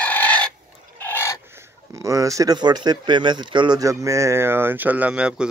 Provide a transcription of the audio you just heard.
सिर्फ व्हाट्सएप पे मैसेज कर लो, जब मैं इंशाल्लाह मैं आपको।